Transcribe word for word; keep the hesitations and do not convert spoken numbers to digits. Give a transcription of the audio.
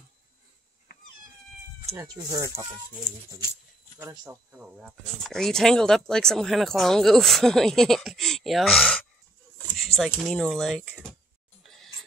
Yeah, I threw her a couple things and got herself kind of wrapped up. Are you tangled up like some kind of clown goof? Yeah. She's like Mino-like.